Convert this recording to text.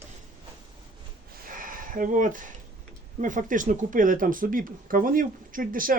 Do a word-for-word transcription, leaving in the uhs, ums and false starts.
От. Ми фактично купили там собі кавунів чуть дешевше.